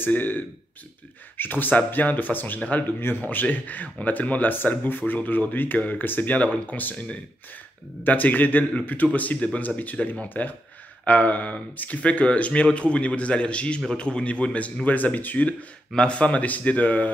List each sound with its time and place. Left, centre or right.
0.0 s speech: left
8.0 s speech: left